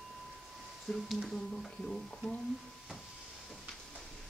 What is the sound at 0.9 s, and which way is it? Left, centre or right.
Speech, centre.